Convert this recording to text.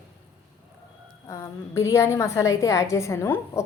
బిర్యానీ మసాలా అయితే యాడ్ చేశాను.